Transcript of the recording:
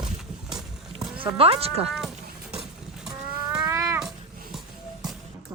Собачка?